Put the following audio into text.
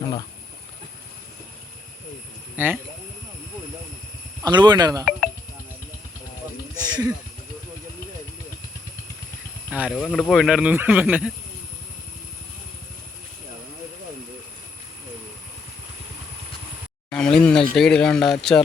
ഉണ്ടോ? അങ്ങോട്ട് പോയിണ്ടായിരുന്നാ? ആരോ അങ്ങോട്ട് പോയിണ്ടായിരുന്നു. പിന്നെ നമ്മൾ ഇന്നലത്തെ വീഡിയോ കണ്ട.